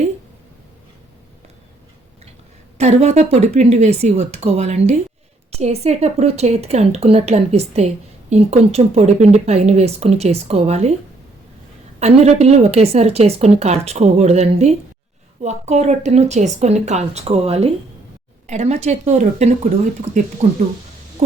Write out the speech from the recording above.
తర్వాత పొడిపిండి వేసి ఒత్తుకోవాలండి. చేసేటప్పుడు చేతికి అంటుకున్నట్లు అనిపిస్తే ఇంకొంచెం పొడిపిండి పైన వేసుకుని చేసుకోవాలి. అన్ని రొట్టెలు ఒకేసారి చేసుకొని కాల్చుకోకూడదండి. ఒక్కో రొట్టెను చేసుకొని కాల్చుకోవాలి. ఎడమ చేత్తో రొట్టెను కుడివైపుకు తిప్పుకుంటూ.